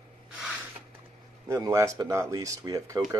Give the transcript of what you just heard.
And then last but not least, we have cocoa.